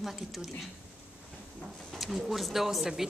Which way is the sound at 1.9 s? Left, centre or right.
Centre.